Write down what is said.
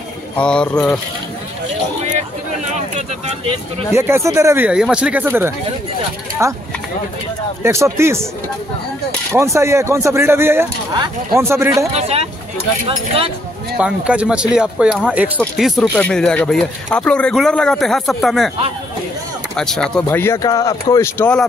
और ये कैसे दे रहे भैया, ये मछली कैसे दे रहे हैं? हाँ, 130। कौन सा ये, कौन सा ब्रीड है भैया, ये कौन सा ब्रीड है? पंकज मछली आपको यहाँ 130 रुपये मिल जाएगा भैया। आप लोग रेगुलर लगाते हैं हर सप्ताह में? अच्छा, तो भैया का आपको स्टॉल।